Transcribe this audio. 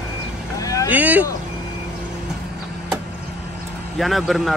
И yana bir.